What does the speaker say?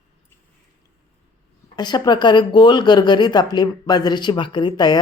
अशा प्रकारे गोल गरगरीत आपली बाजरीची भाकरी तयार.